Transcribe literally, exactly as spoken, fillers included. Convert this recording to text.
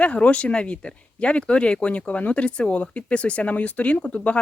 Це гроші на вітер. Я Вікторія Іконнікова, нутриціолог. Підписуйся на мою сторінку, тут багато.